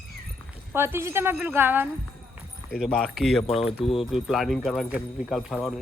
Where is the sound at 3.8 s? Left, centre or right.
Centre.